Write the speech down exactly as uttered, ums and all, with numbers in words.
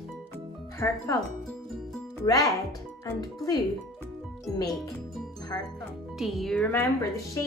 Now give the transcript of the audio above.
Purple. Red and blue make purple. Do you remember the shape?